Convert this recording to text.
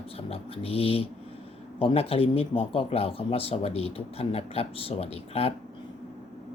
สำหรับวันนี้ ผมนครินทร์มิตรหมอก็กล่าวคำว่าสวัสดีทุกท่านนะครับ สวัสดีครับ